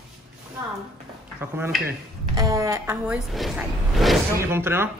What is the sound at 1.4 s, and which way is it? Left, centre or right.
Speech, centre.